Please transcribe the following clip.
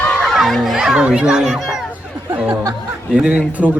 제가 요새 예능 프로그램.